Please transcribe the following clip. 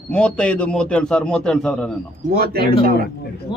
35, 37,000, 37,000 ನಾನು. 32,000.